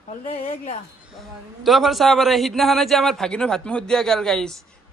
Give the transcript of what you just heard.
তো এফালে চাব পাৰে, সিদিনাখনে যে আমাৰ ভাগিনৰ ভাত মুখত দিয়া গেল গাইছ।